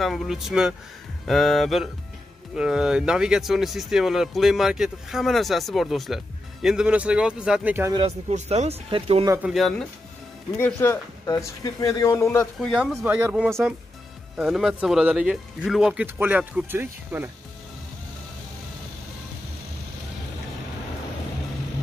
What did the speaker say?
Bluetoothmi, bir navigatsion sistemalar, Play Market, hamma narsasi bor do'stlar. Endi buni sizlarga hozir zadniy kamerasini ko'rsatamiz, qayerga o'rnatilganini. Bunga o'sha chiqib ketmaydiganini o'rnatib qo'yganmiz. Agar bo'lmasam nima desa bo'ladi, haligi yulib olib ketib qolyapti ko'pchilik. Mana.